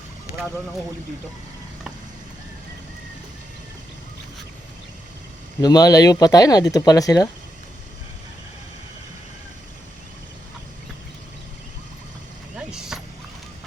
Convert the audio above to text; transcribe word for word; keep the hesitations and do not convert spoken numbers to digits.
Wala daw nanguhuli dito. Lumalayo pa tayo na. Dito pala sila. Nice.